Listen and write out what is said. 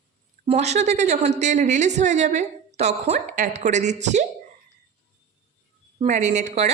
মশলা থেকে যখন তেল রিলিজ হয়ে যাবে তখন অ্যাড করে দিচ্ছি ম্যারিনেট করা।